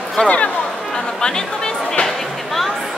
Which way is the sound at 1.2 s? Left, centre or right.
Centre.